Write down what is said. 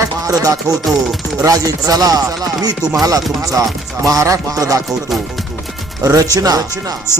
दाखवतो. राजे चला, मी तुम्हाला तुमचा महाराष्ट्र दाखवतो. रचना.